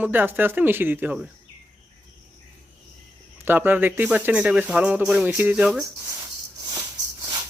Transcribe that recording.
মধ্যে আস্তে আস্তে মিশিয়ে দিতে হবে। তো আপনারা দেখতেই পাচ্ছেন এটা বেশ ভালো মতো করে মিশিয়ে দিতে হবে।